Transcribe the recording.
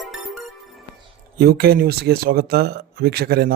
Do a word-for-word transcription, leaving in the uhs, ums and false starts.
U K ನ್ಯೂಸ್ಗೆ ಸ್ವಾಗತ ವೀಕ್ಷಕರೇ.